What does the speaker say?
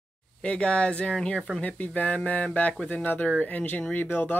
Hey guys, Aaron here from Hippie Van Man, back with another engine rebuild.